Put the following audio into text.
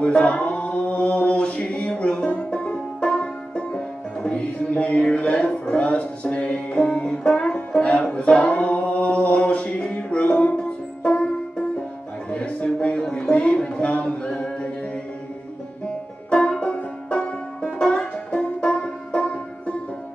Was all she wrote. No reason here left for us to stay. That was all she wrote. I guess that we'll be leaving come the day.